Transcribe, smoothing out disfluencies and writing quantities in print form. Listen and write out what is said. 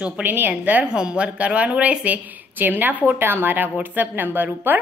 ચોપડીની અંદર હોમવર્ક કરવાનું રહેશે, જેમના ફોટા મારા વોટ્સઅપ નંબર ઉપર.